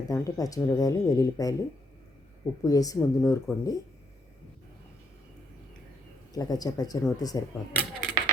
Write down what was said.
అంటే పచ్చిమిరపకాయలు, వెల్లుల్లిపాయలు, ఉప్పు వేసి ముందు నూరుకోండి. ఇట్లా కచ్చపచ్చ నూరితే సరిపోతుంది.